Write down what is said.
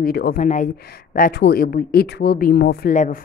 It overnight. That will it will be more flavorful.